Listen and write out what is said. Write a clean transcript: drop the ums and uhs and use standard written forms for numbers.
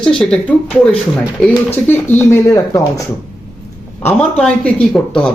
সেটা একটু পড়ে শোনাই। এই হচ্ছে কি ইমেলের একটা অংশ। আমার ক্লায়েন্টকে কি করতে হবে?